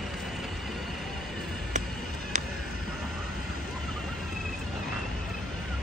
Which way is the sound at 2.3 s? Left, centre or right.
Right.